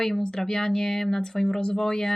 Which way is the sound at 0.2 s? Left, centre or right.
Left.